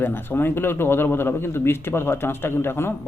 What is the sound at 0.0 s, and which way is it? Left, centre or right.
A man's voice, left.